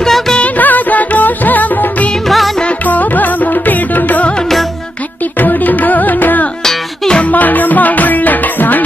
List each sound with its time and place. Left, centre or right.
0.0 s music: centre
0.4 s music: left
2.2 s music: centre
2.9 s music: left
5.4 s music: left